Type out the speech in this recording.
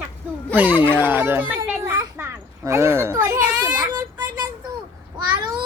นี่อ่ะเดิน มันเป็นหนักต่าง เออ ตัวเทพสุดแล้วมันเป็นนักสู้วาลู